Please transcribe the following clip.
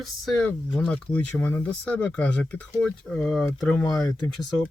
Все, вона кличе мене до себе, каже: підходь, тримай тимчасове.